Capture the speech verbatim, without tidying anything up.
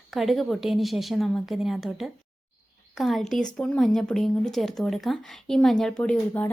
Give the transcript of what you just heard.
കടുക് പൊട്ടിയതിന് ശേഷം നമുക്കിതിനകത്തോട്ട് കാൽ ടീസ്പൂൺ മഞ്ഞൾപ്പൊടിയും കൂടി ചേർത്ത് കൊടുക്കാം. ഈ മഞ്ഞൾപ്പൊടി ഒരുപാട്.